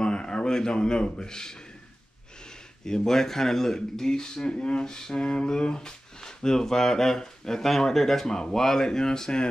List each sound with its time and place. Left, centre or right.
0.0 s speech: left
3.1 s speech: centre